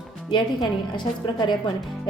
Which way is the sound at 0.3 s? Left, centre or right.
Left.